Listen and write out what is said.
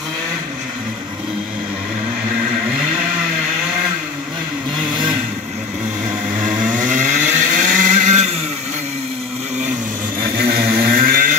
(no speech)